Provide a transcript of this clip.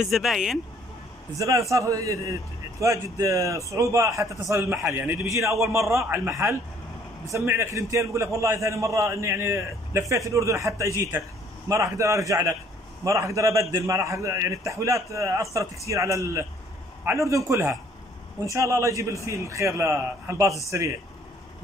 الزباين. الزبائن صار تواجد صعوبة حتى تصل المحل، يعني اللي بيجينا أول مرة على المحل بسمعنا كلمتين بيقول لك والله ثاني مرة اني يعني لفيت الأردن حتى اجيتك، ما راح أقدر ارجع لك، ما راح أقدر أبدل، ما راح أقدر، يعني التحويلات أثرت كثير على الأردن كلها. وان شاء الله الله يجيب الفيل الخير لهالباص السريع.